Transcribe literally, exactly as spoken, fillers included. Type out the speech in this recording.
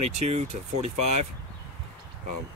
twenty-two to forty-five. Um,